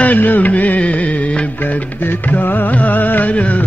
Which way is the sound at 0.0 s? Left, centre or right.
Left.